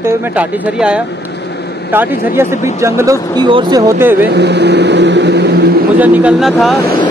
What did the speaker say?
मैं टाटीझरिया आया। टाटीझरिया से बीच जंगलों की ओर से होते हुए मुझे निकलना था।